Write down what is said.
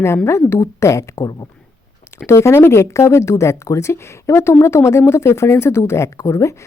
আমরা দুধটা অ্যাড করব। তো এখানে আমি রেড কাউয়ের দুধ অ্যাড করেছি। এবার তোমরা তোমাদের মতো প্রেফারেন্সে দুধ অ্যাড করবে।